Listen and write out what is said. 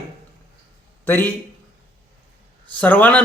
तरी सर्वांना.